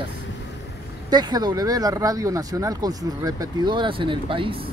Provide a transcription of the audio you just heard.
TGW, la Radio Nacional con sus repetidoras en el país.